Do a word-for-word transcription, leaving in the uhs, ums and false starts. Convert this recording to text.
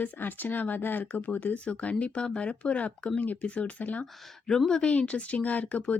அர்ச்சனாவாக தான் இருக்க போகுது. ஸோ கண்டிப்பாக வரப்போகிற அப்கமிங் எபிசோட்ஸ் எல்லாம் ரொம்பவே இன்ட்ரெஸ்டிங்காக இருக்க போகுது.